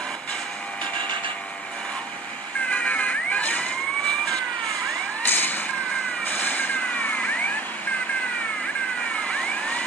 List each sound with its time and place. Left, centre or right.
2.7 s vehicle: left
5.2 s a sound: left
6.2 s vehicle: left
9.2 s vehicle: left